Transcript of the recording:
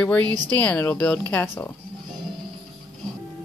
Everywhere you stand, it'll build castle.